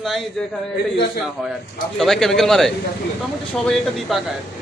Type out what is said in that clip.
নাই যেখানে এটা ইউজ না হয় আর কি। সবাই কেমিক্যাল মারে। মোটামুটি সবাই এটা দিয়ে পাকায়।